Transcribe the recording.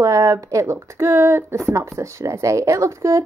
Blurb, it looked good. The synopsis, should I say, it looked good.